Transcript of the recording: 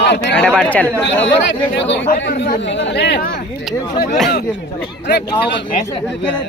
अरे बार चल।